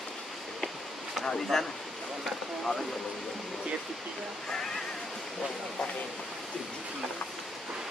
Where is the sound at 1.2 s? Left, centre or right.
Centre.